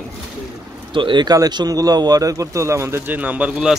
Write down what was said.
তো এই কালেকশনগুলো অর্ডার করতে হলে আমাদের যে নাম্বারগুলো।